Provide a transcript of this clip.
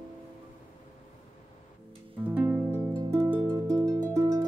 (no speech)